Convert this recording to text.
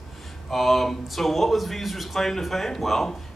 So what was Veeser's claim to fame? Well,